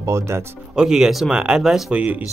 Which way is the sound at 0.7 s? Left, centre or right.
Centre.